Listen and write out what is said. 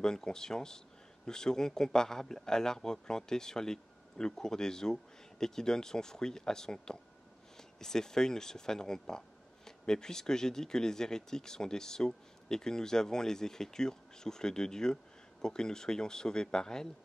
Bonne conscience, nous serons comparables à l'arbre planté sur le cours des eaux et qui donne son fruit à son temps. Et ses feuilles ne se faneront pas. Mais puisque j'ai dit que les hérétiques sont des sots et que nous avons les Écritures, souffle de Dieu, pour que nous soyons sauvés par elles,